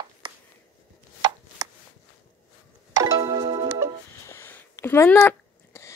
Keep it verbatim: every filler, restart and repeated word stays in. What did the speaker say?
Mennään.